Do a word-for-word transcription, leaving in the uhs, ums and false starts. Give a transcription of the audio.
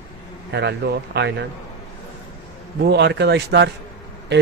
Herhalde o. Aynen. Bu arkadaşlar.